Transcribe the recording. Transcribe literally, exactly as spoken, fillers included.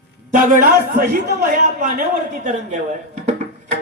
दगडा सहित वह्या पाण्यावरती तरंग्यावर.